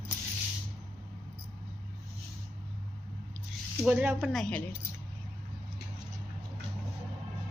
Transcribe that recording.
ગોદડા ઉપર ના હેડે.